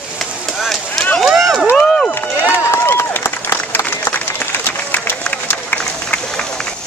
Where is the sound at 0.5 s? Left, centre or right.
Centre.